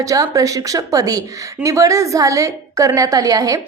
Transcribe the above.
प्रशिक्षकपदी निवड करण्यात आली आहे.